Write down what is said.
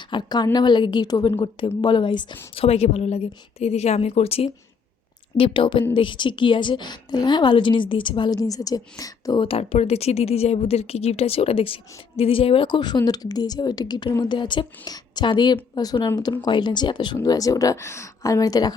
আর কার না ভালো লাগে গিফট ওপেন করতে বলো গাইস, সবাইকে ভালো লাগে। তো এদিকে আমি করছি গিফটটা ওপেন, দেখছি কী আছে। তাহলে হ্যাঁ, ভালো জিনিস দিয়েছে, ভালো জিনিস আছে। তো তারপরে দেখছি দিদি জামাইবাবুদের কী গিফট আছে ওটা দেখছি। দিদি জামাইবাবুরা খুব সুন্দর গিফট দিয়েছে। ওইটা গিফটের মধ্যে আছে চাঁদির বা সোনার মতন কয়েন আছে, এত সুন্দর আছে, ওটা আলমারিতে রাখা।